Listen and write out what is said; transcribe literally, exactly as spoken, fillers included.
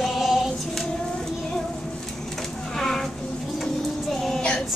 To you. Happy B-Day.